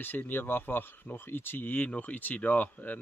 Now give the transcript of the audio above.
Sê nee, wag, wag, nog ietsie hier, nog ietsie daar. En